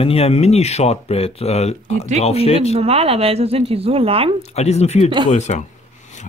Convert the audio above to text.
Wenn hier Mini Shortbread Die dicken, die sind, draufsteht, normalerweise sind die so lang. All die sind viel größer.